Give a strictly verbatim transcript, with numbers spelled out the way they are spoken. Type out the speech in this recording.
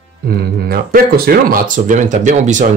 Mm, no. Per costruire un mazzo ovviamente abbiamo bisogno